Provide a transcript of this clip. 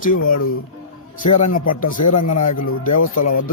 వాడు శ్రీరంగపట్నం శ్రీరంగ నాయకులు దేవస్థానం వద్ద.